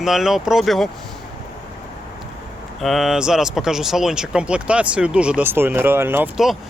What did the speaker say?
Оригінального пробігу. Зараз покажу салончик, комплектацію. Дуже достойне реально авто.